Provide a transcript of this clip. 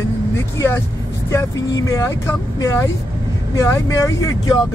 And Nikki asked Stephanie, may I come, may I marry your dog?